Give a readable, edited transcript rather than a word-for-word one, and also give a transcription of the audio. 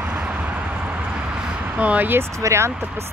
Есть варианты.